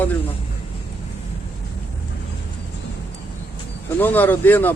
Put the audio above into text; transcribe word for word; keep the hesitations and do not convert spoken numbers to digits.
Олександрівна. Шановна родина.